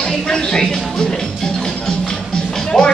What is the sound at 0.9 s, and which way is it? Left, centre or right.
Music, left.